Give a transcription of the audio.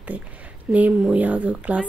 Name ಯಾವುದು class.